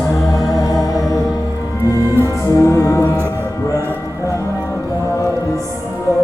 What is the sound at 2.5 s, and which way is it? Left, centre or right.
Music, left.